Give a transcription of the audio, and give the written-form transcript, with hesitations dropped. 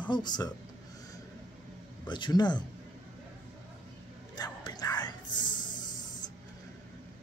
Hopes up. But you know, that would be nice.